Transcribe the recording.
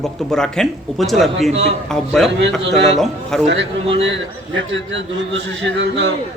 বক্তব্য রাখেন উপজেলা বিএনপির আহ্বায়ক আক্তার আলম ফারুক। তারেক রহমানের নেতৃত্বে দূরদর্শী সিদ্ধান্ত।